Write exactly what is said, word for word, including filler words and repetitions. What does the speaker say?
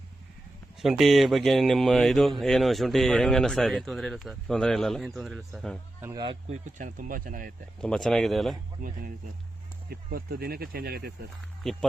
ಶುಂಠಿ ಬಗ್ಗೆ ನಿಮ್ಮ ಇದು ಏನು, ಶುಂಠಿ ಹೆಂಗ ಅನಿಸ್ತಾ ಇದೆ? ಏನು ತೊಂದರೆ ಇಲ್ಲ ಸರ್. ತೊಂದರೆ ಇಲ್ಲಲ್ಲ? ಏನು ತೊಂದರೆ ಇಲ್ಲ ಸರ್. ನನಗೆ ಹಾಕು ಇಕ್ಕು ಚೆನ್ನಾಗಿ, ತುಂಬಾ ಚೆನ್ನಾಗೈತೆ. ತುಂಬಾ ಚೆನ್ನಾಗಿದೆ ಅಲ್ಲ? ತುಂಬಾ ಚೆನ್ನಾಗಿದೆ ಸರ್. ಇಪ್ಪತ್ತು ದಿನಕ್ಕೆ ಚೇಂಜ್ ಆಗೈತೆ ಸರ್. ಇಪ್ಪತ್ತು.